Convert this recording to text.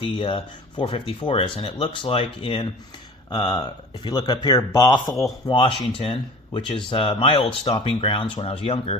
The 454 is, and it looks like in, if you look up here, Bothell, Washington, which is my old stomping grounds when I was younger.